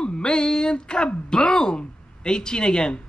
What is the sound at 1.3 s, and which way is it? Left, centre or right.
Speech, left.